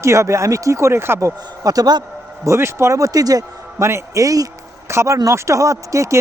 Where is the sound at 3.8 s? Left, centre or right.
Right.